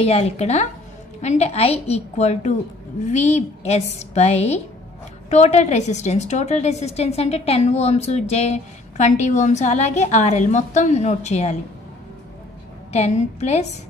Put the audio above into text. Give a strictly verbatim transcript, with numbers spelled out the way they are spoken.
వేయాలి ఇక్కడ. అంటే I equal to V S by total resistance. Total resistance అంటే ten ohms, J twenty ohms, అలాగే RL మొత్తం నోట్ చేయాలి. Ten plus.